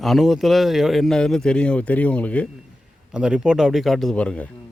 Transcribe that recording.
அனுபவத்தில் என்னன்னு தெரியும் உங்களுக்கு. அந்த ரிப்போர்ட்டை அப்படியே காட்டுது பாருங்கள்.